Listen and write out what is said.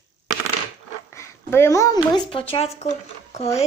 Беремо ми спочатку.